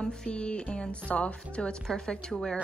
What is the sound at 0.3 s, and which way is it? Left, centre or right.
A woman's voice, left.